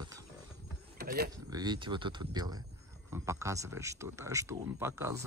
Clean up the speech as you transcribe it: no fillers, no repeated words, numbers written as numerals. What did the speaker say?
Вы видите, вот тут вот белое. Он показывает что-то. А что он показывает?